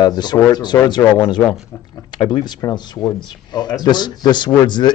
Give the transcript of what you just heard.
The swords are all 1 as well. I believe it's pronounced swords. Oh, S words? The swords.